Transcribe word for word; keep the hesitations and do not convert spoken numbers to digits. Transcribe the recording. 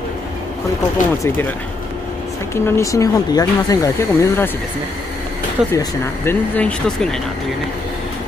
これここもついてる。最近の西日本ってやりませんから結構珍しいですね。一つよしな、全然人少ないなというね。